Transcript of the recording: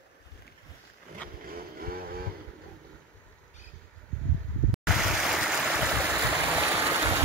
(no speech)